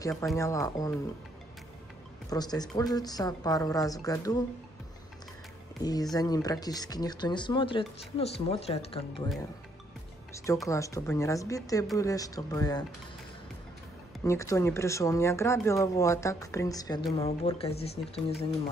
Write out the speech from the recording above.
Я поняла, он просто используется пару раз в году. И за ним практически никто не смотрит. Ну, смотрят как бы стекла, чтобы не разбитые были, чтобы никто не пришел, не ограбил его. А так, в принципе, я думаю, уборкой здесь никто не занимается.